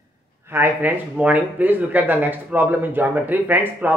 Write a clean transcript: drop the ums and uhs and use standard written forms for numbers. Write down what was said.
Hi friends, good morning. Please look at the next problem in geometry. Friends,